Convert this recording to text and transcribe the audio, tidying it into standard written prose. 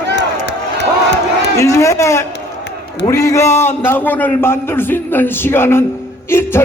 이제 우리가 낙원을 만들 수 있는 시간은 이틀.